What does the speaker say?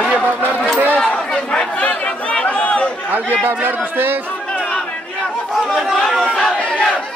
¿Alguien va a hablar de ustedes? ¿Alguien va a hablar de ustedes?